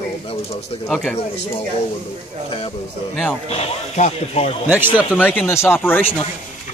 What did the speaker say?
That was, I was thinking about drilling a small hole in the cab of the... Now, Cap the part. Next step to making this operational.